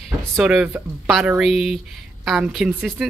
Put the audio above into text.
Sort of buttery consistency.